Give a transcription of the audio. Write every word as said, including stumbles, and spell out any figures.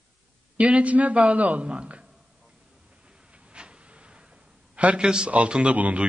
Yönetime bağlı olmak. Herkes altında bulunduğu.